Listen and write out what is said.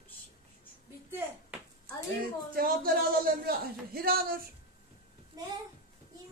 Bitti. Evet, cevapları alalım. Hiranur. Ne?